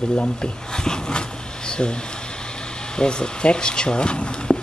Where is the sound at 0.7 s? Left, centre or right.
Left.